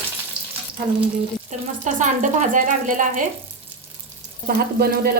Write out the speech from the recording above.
हलवून घेऊ. तर मस्त असं अंड भाजायला लागलेलं आहे. भात बनवलेला.